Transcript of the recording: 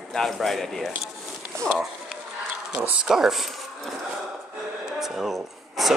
Not a bright idea. Oh, a little scarf. It's a little.